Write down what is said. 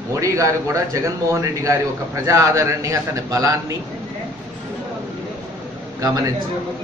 మోడీ గారు కూడా జగన్మోహన్ రెడ్డి గారి ఒక ప్రజా ఆదరణని, అతని బలాన్ని గమనించారు.